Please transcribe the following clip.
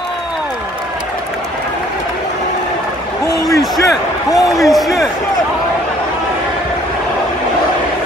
Holy shit! Holy shit!